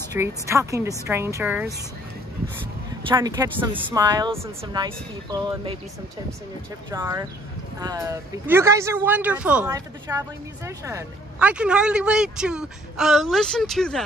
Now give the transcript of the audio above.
Streets, talking to strangers, trying to catch some smiles and some nice people and maybe some tips in your tip jar. You guys are wonderful. That's the life of the traveling musician. I can hardly wait to listen to them.